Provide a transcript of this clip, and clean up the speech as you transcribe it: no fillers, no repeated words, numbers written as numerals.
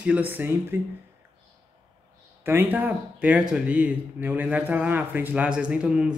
Fila sempre. Também tá perto ali, né? O lendário tá lá na frente, lá, às vezes nem todo mundo.